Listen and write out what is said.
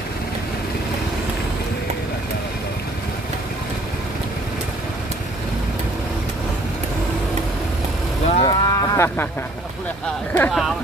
Ya.